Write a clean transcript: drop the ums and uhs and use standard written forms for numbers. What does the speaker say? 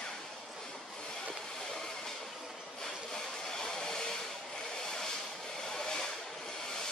(no speech)